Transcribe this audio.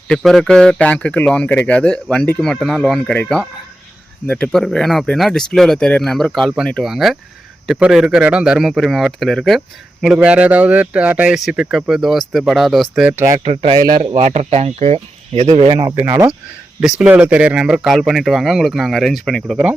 டிப்பருக்கு டேங்க்குக்கு loan கிடைக்காது, வண்டிக்கு மட்டும்தான் லோன் கிடைக்கும். இந்த டிப்பர் வேணும் அப்படின்னா டிஸ்பிளேவில் தெரியிற நம்பருக்கு கால் பண்ணிவிட்டு வாங்க. டிப்பர் இருக்கிற இடம் தருமபுரி மாவட்டத்தில் இருக்குது. உங்களுக்கு வேறு ஏதாவது டாடா ஏஸ் பிக்கப்பு, தோஸ்து, படா தோஸ்து, tractor, trailer, water டேங்க்கு எது வேணும் அப்படின்னாலும் டிஸ்பிளேவில் தெரியிற நம்பருக்கு கால் பண்ணிவிட்டு வாங்க. உங்களுக்கு நாங்கள் அரேஞ்ச் பண்ணி கொடுக்குறோம்.